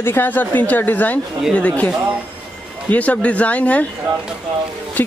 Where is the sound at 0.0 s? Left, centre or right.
Left.